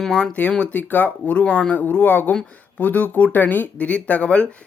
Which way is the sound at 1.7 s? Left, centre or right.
Left.